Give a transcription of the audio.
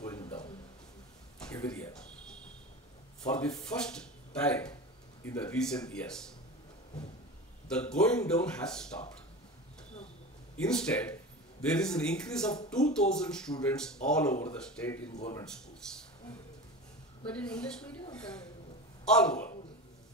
Going down every year. For the first time in the recent years, the going down has stopped. Instead, there is an increase of 2,000 students all over the state in government schools. But in English medium or Kannada medium? All over.